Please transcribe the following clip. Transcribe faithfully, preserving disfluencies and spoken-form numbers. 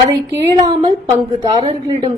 அதை கேளாமல் பங்குதாரர்களிடம்.